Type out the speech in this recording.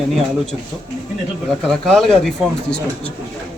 అని ఆలోచనతో రకరకాలుగా రిఫార్మ్స్ తీసుకోవచ్చు.